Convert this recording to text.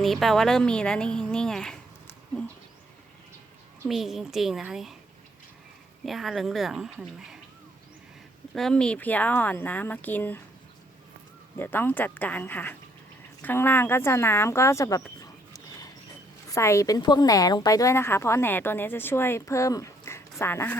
นี้แปลว่าเริ่มมีแล้วนี่ไง มีจริงๆนะคะนี่ เนี่ยค่ะเหลืองๆเห็นไหม เริ่มมีเพลี้ยอ่อนนะมากิน เดี๋ยวต้องจัดการค่ะ ข้างล่างก็จะน้ำก็จะแบบ ใส่เป็นพวกแหนลงไปด้วยนะคะ เพราะแหนตัวนี้จะช่วยเพิ่มสารอาหาร